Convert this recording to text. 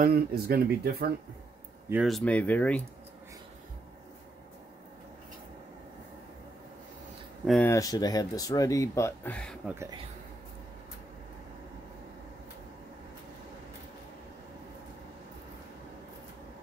One is going to be different. Yours may vary. I should have had this ready, but okay.